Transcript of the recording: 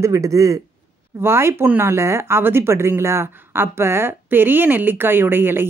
விடுது. வாய் புண்ணால அவதிப்படுறீங்களா? அப்ப பெரிய நெல்லிக்காயோட இலை.